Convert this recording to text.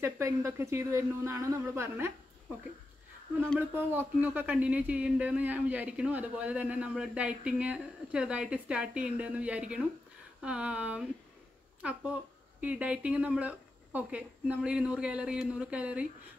Step എന്തൊക്കെ ചെയ്തു വരുന്നു എന്നാണ് നമ്മൾ പറഞ്ഞത്. ഓക്കെ, അപ്പോൾ നമ്മളിപ്പോൾ വാക്കിംഗ് ഒക്കെ കണ്ടിന്യൂ ചെയ്യുന്നുണ്ടെന്ന് ഞാൻ വിചാരിക്കുന്നു. അതുപോലെ തന്നെ നമ്മൾ ഡയറ്റിങ് ചെറുതായിട്ട് സ്റ്റാർട്ട് ചെയ്യുന്നുണ്ടെന്ന് വിചാരിക്കുന്നു. അപ്പോൾ ഈ ഡയറ്റിങ് നമ്മൾ ഓക്കെ, നമ്മൾ 200 കാലറി 200 കാലറി.